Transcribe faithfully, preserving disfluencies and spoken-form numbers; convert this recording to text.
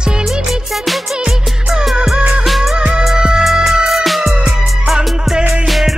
చెలిమి చతకే. అంతే.